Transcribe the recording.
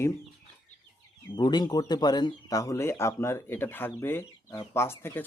Brooding করতে পারেন তাহলে আপনার এটা থাকবে 5 থেকে।